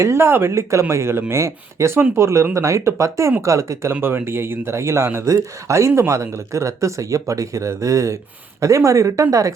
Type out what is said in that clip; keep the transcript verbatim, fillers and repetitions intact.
எல்லா வெள்ளிக்கிழமைகளுமே யஸ்வந்த்பூர்லேருந்து நைட்டு பத்தே முக்காலுக்கு கிளம்ப வேண்டிய இந்த ரயிலானது ஐந்து மாதங்களுக்கு ரத்து செய்யப்படுகிறது. அதே மாதிரி ரிட்டன் டைரக்ட்.